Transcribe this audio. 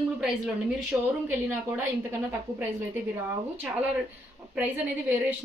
ప్రైస్లో ఉండి మీరు షోరూమ్కి వెళ్ళినా కూడా ఇంతకన్నా తక్కువ ప్రైస్లో అయితే ఇవి రావు. చాలా ప్రైస్ అనేది వేరియేషన్.